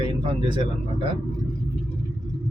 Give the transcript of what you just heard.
Inform చేసేయాలన్నమాట.